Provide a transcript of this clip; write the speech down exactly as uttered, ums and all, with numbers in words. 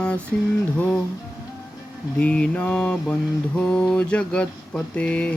সিন্ধো দীনবন্ধো জগৎপতে।